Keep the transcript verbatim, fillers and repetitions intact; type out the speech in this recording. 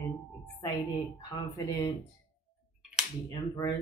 Excited, confident, the Empress.